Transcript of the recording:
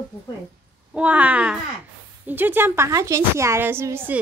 不会。哇，你就这样把它卷起来了，是不是？